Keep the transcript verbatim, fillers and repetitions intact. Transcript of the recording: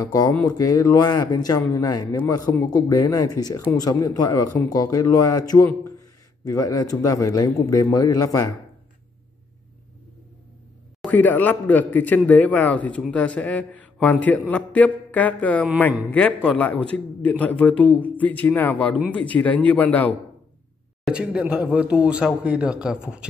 Có một cái loa ở bên trong như này, nếu mà không có cục đế này thì sẽ không có sóng điện thoại và không có cái loa chuông. Vì vậy là chúng ta phải lấy một cục đế mới để lắp vào. Khi đã lắp được cái chân đế vào thì chúng ta sẽ hoàn thiện lắp tiếp các mảnh ghép còn lại của chiếc điện thoại Vertu, vị trí nào vào đúng vị trí đấy như ban đầu. Chiếc điện thoại Vertu sau khi được phục